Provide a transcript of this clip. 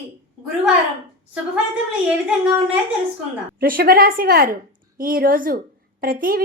గురువారం శుభ ఫలితములు ఏ విధంగా ఉన్నాయో తెలుసుకుందాం. వృషభ రాశి వారు ఈరోజు ప్రతి